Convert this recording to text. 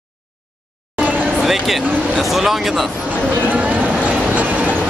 Sveiki, esu Lionginas.